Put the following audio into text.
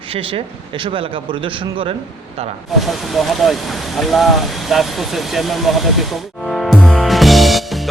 শেষে এসব এলাকা পরিদর্শন করেন তারা। প্রশাসক মহোদয়, আল্লাহ টাস্কফোর্সের চেয়ারম্যান মহোদয়কে কবুল।